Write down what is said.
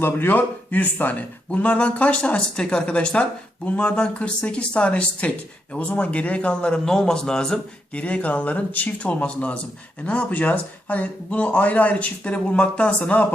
Yazılabiliyor? 100 tane. Bunlardan kaç tanesi tek arkadaşlar? Bunlardan 48 tanesi tek. O zaman geriye kalanların ne olması lazım? Geriye kalanların çift olması lazım. Ne yapacağız? Hani bunu ayrı ayrı çiftlere bulmaktansa ne yapalım?